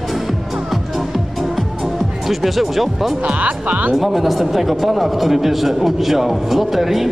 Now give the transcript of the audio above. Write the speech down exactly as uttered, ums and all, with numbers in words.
Ktoś bierze udział? Pan? Tak, pan. Mamy następnego pana, który bierze udział w loterii.